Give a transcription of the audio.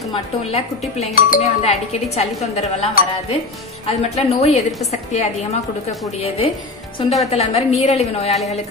மட்டும் இல்ல, குட்டி பிள்ளைங்களுக்குமே வந்து அடிக்கடி சளி தொந்தரவெல்லாம் வராது. அது மட்டும் இல்ல, நோய் எதிர்ப்பு சக்தியை அதிகமாக கொடுக்கக்கூடியது சுண்டவத்தல். அது மாதிரி நீரிழிவு நோயாளிகளுக்கு.